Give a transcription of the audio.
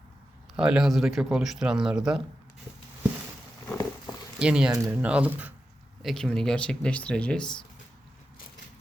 Hali hazırda kök oluşturanları da yeni yerlerine alıp ekimini gerçekleştireceğiz.